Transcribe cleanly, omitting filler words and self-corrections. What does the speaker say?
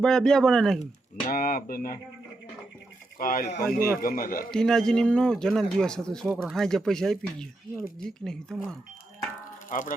બે બે બનાવી નાખ્યું. ના બે ના, કાલ પમદી ગમે તે. ટીનાજી એમનો જન્મદિવસ હતો, છોકરો હાજે પૈસા આપી ગયો. જીક નાખ્યું તમારું. આપણે.